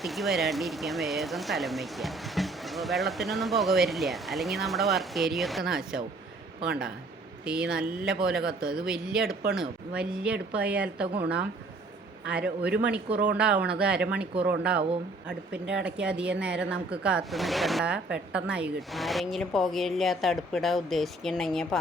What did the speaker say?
തീക്ക് വരാണ്ടിരിക്കാൻ വേഗം കലം വയ്ക്കുക. അപ്പോൾ വെള്ളത്തിനൊന്നും പുക വരില്ല, അല്ലെങ്കിൽ നമ്മുടെ വർക്ക് ഏരിയയൊക്കെ നാശമാവും. അപ്പോൾ കണ്ട തീ നല്ല പോലെ കത്തും. ഇത് വലിയ അടുപ്പാണ്. വലിയ അടുപ്പായാലത്തെ ഗുണം ഒരു മണിക്കൂർ കൊണ്ടാവണത് അരമണിക്കൂർ കൊണ്ടാവും. അടുപ്പിന്റെ ഇടയ്ക്ക് അധികം നേരം നമുക്ക് കാത്തു നിൽക്കണ്ട, പെട്ടെന്നായി കിട്ടും. ആരെങ്കിലും പുകയില്ലാത്ത അടുപ്പിടാൻ ഉദ്ദേശിക്കുന്നുണ്ടെങ്കിൽ.